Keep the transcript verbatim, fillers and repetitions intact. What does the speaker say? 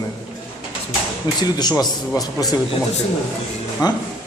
Ну, ці люди, що вас, вас попросили допомогти. А?